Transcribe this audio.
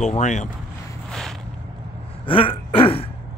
Ramp.